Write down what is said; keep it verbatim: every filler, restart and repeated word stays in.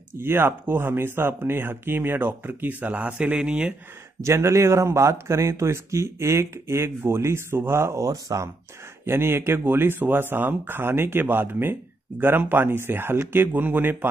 ये आपको हमेशा अपने हकीम या डॉक्टर की सलाह से लेनी है। जनरली अगर हम बात करें तो इसकी एक एक गोली सुबह और शाम, यानी एक एक गोली सुबह शाम खाने के बाद में गर्म पानी से, हल्के गुनगुने पानी।